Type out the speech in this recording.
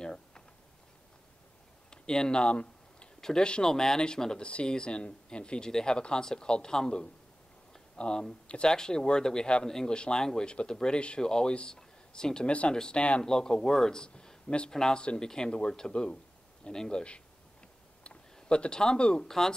Here. In traditional management of the seas in Fiji, they have a concept called tambu. It's actually a word that we have in the English language, but the British, who always seem to misunderstand local words, mispronounced it and became the word taboo in English. But the tambu